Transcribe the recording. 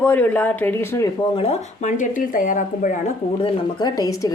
ഇതുപോലെയുള്ള ട്രഡീഷണൽ വിഭവങ്ങൾ മൺചട്ടിയിൽ തയ്യാറാക്കുമ്പോഴാണ് കൂടുതൽ നമുക്ക് ടേസ്റ്റ്.